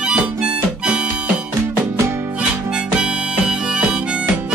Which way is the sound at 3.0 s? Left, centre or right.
Centre.